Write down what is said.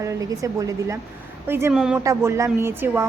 লেগেছে বলে দিলাম। ওই যে মোমোটা বললাম নিয়েছি। ওয়াও।